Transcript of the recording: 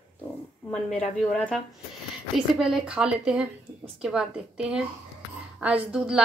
तो मन मेरा भी हो रहा था। तो इससे पहले खा लेते हैं, उसके बाद देखते हैं। आज दूध।